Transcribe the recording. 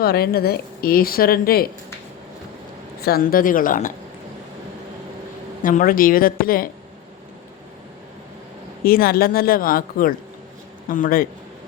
പറയുന്നത് ഈശ്വരന്റെ സന്തതികളാണ്. നമ്മുടെ ജീവിതത്തിൽ ഈ നല്ല നല്ല വാക്കുകൾ നമ്മുടെ.